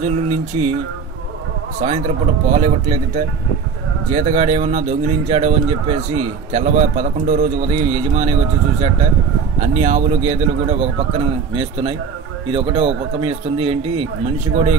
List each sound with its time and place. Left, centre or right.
0.3 s music: right
1.8 s a man's voice: right